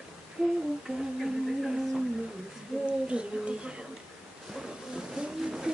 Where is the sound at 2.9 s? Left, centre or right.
Right.